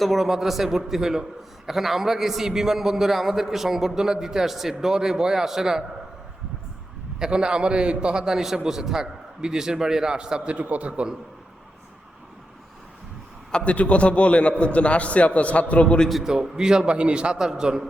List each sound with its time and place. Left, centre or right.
0.0 s a man's voice: centre
7.2 s a man's voice: centre
10.5 s a man's voice: right
13.5 s a man's voice: left
16.2 s a man's voice: centre